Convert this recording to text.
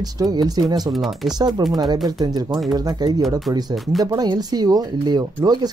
To எல்சியூனே சொல்லலாம். SR பிரபு நிறைய பேர் தெரிஞ்சிருக்கும். இவர் தான் கைதியோட ப்ரொடியூசர். இந்த படம் எல்சியூ இல்லையோ, லோகேஷ்.